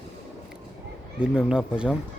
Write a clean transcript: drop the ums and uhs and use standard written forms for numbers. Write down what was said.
Bilmiyorum ne yapacağım.